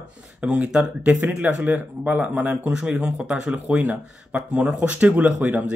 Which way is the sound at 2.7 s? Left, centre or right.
Centre.